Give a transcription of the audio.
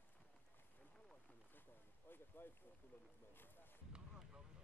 En haluais mennä koko ajan, mutta oikeesti life tulee nyt mennä.